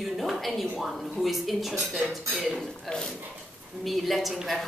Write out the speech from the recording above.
You know anyone who is interested in me letting their